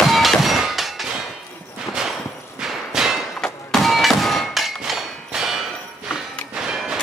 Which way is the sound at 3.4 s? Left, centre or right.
Centre.